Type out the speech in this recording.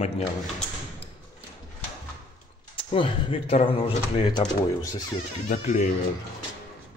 Днями. Ой, Викторовна уже клеит обои у соседки, доклеивает.